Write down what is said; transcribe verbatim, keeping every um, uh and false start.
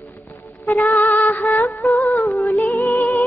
राह भूले।